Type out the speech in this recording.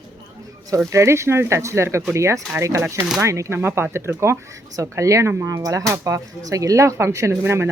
So traditional டச்சில் இருக்கக்கூடிய sari collections தான் இன்றைக்கி நம்ம பார்த்துட்ருக்கோம். ஸோ கல்யாணமா, வளகாப்பா, ஸோ எல்லா ஃபங்க்ஷனுக்குமே நம்ம இந்த